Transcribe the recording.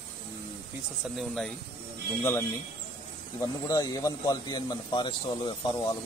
ఈ పీసెస్ అన్నీ ఉన్నాయి, దుంగలన్నీ. ఇవన్నీ కూడా A1 quality అని మన ఫారెస్ట్ వాళ్ళు, FR వాళ్ళు.